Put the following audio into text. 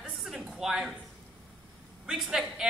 This is an inquiry. We expect